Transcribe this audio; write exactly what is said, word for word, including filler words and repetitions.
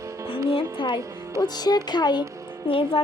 Pamiętaj, uciekaj, nie.